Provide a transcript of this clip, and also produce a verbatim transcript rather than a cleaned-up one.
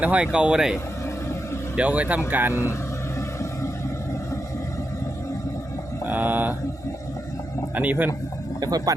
ห้อยเก่าบ่ได้ เดี๋ยวก็ทำการ เอ่อ อันนี้เพิ่นจะค่อยปั้น